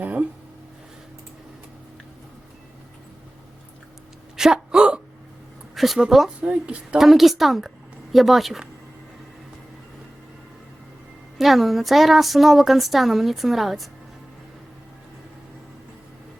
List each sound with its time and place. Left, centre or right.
0.0 s a sound: right
4.4 s a sound: centre
5.7 s speech: centre
6.4 s speech: centre
7.0 s speech: centre
11.3 s speech: centre